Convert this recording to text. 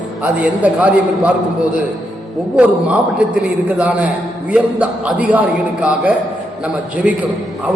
அது எந்த காரியம் என்று பார்க்கும்போது ஒவ்வொரு மாவட்டத்தில் இருக்கிறதான உயர்ந்த அதிகாரிகளுக்காக நம்ம ஜெபிக்கணும்.